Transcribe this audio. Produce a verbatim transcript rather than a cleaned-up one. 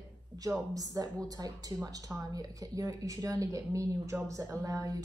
Jobs that will take too much time. You, you, you should only get menial jobs that allow you.